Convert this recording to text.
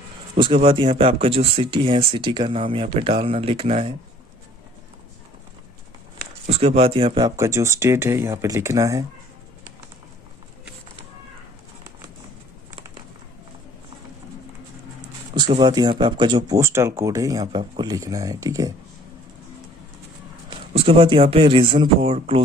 उसके बाद यहाँ पे आपका जो सिटी है, सिटी का नाम यहाँ पे डालना लिखना है। उसके बाद यहाँ पे आपका जो स्टेट है यहाँ पे लिखना है। उसके बाद यहाँ पे आपका जो पोस्टल कोड है यहाँ पे आपको लिखना है, ठीक है। उसके बाद यहाँ पे reason for close.